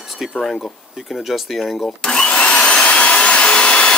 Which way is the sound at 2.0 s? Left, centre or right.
Centre.